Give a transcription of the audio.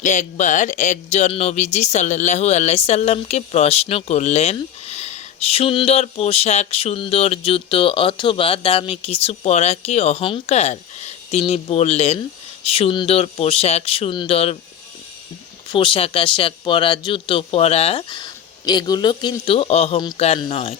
একবার একজন নবীজি সাল্লাল্লাহু আলাইহি সাল্লামকে প্রশ্ন করলেন, সুন্দর পোশাক, সুন্দর জুতো অথবা দামি কিছু পরা কি অহংকার? তিনি বললেন, সুন্দর পোশাক, সুন্দর পোশাক আশাক পরা, জুতো পরা, এগুলো কিন্তু অহংকার নয়।